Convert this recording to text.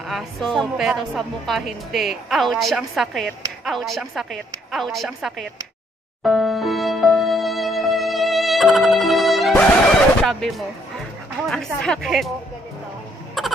Aso, pero sa mukha hindi. Ouch, ang sakit. Ouch, ang sakit. Ouch, ang sakit. Sabi mo, ang sakit.